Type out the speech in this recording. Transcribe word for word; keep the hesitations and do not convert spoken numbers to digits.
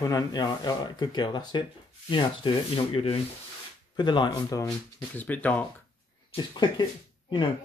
Yeah, all right, good girl, that's it. You know how to do it, you know what you're doing. Put the light on, darling, because it's a bit dark. Just click it, you know.